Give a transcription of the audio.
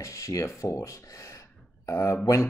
shear force. When